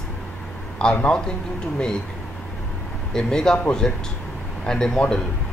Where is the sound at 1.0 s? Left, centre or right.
Centre.